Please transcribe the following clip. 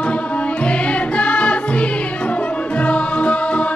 Jer da si.